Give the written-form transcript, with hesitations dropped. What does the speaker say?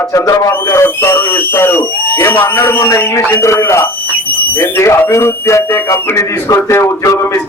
చంద్రబాబు గారు వస్తారు, ఇస్తారు. ఏమో అన్నాడు మొన్న ఇంగ్లీష్ ఇంటర్వ్యూలా, ఏంది అభివృద్ధి అంటే కంపెనీ తీసుకొస్తే ఉద్యోగం.